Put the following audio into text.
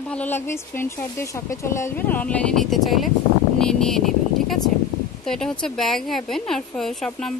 ভালো লাগবে স্ক্রিনশট দিয়ে শপে চলে আসবেন, আর অনলাইনে নিতে চাইলে নিয়ে নেবেন, ঠিক আছে? তো এটা হচ্ছে ব্যাগ হ্যাভেন, আর শপ নাম্বার।